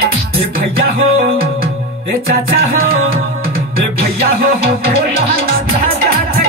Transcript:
ए भैया हो, ए चाचा हो, ए भैया हो, बोला ना।